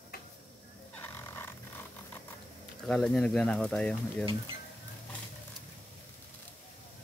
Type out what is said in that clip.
Akala niya nagnanakaw tayo. Yun.